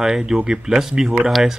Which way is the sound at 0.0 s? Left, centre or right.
Centre.